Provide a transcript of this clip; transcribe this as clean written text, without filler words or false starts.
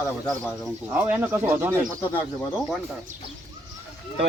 વધારે ભારે હું કહું. હવે એનો કશો વાંધો નહીં. ખતરનાક છે બધો. ફોન કરો. તમે.